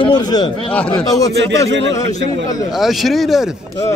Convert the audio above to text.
مرجان. أهلا. هو 19 20000.